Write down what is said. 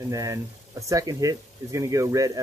And then a second hit is going to go red.